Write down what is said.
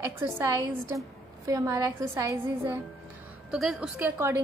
Exercised, फिर हमारा exercises है। तो गाइस उसके अकॉर्डिंग।